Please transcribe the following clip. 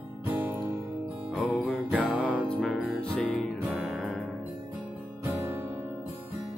Over God's mercy line.